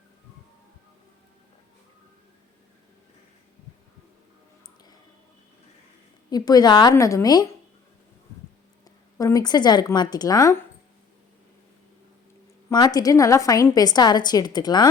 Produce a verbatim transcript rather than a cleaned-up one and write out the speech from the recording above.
இப்போ இது ஆறுனதுமே ஒரு மிக்சர் ஜாருக்கு மாற்றிக்கலாம். மாற்றிட்டு நல்லா ஃபைன் பேஸ்ட்டாக அரைச்சி எடுத்துக்கலாம்.